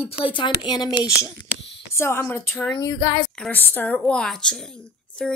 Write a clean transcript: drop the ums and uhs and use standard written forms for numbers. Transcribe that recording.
Playtime animation. So I'm going to turn you guys and start watching. 3.